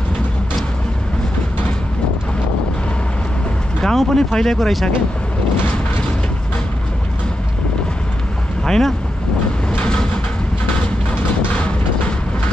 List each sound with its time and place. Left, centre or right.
3.8 s speech: centre
8.6 s speech: centre
9.7 s vehicle: left